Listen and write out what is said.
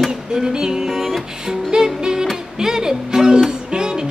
Hey.